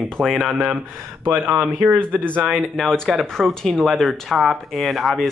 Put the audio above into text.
Plain on them. But here is the design. Now it's got a protein leather top, and obviously